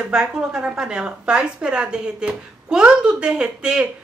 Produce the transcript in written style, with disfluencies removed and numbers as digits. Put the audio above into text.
Vai colocar na panela, vai esperar derreter. Quando derreter,